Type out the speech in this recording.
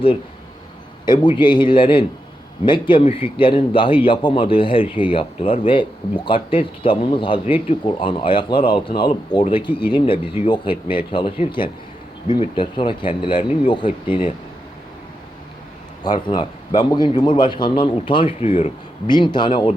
Ebu Cehillerin, Mekke müşriklerin dahi yapamadığı her şeyi yaptılar ve mukaddes kitabımız Hazreti Kur'an'ı ayaklar altına alıp oradaki ilimle bizi yok etmeye çalışırken bir müddet sonra kendilerinin yok ettiğini farkına. Ben bugün Cumhurbaşkanı'ndan utanç duyuyorum. 1000 tane